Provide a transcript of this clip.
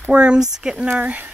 Worms getting our